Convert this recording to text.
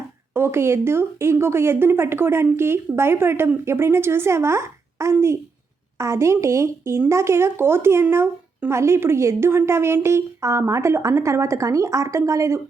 ఒక ఎద్దు ఇంకొక ఎద్దుని పట్టుకోవడానికి భయపడటం ఎప్పుడైనా చూసావా అంది. అదేంటి ఇందాకేగా కోతి అన్నావు, మళ్ళీ ఇప్పుడు ఎద్దు అంటావేంటి? ఆ మాటలు అన్న తర్వాత కానీ అర్థం కాలేదు.